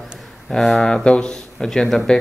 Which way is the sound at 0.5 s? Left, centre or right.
Centre.